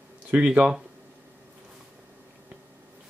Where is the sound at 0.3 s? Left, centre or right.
Right.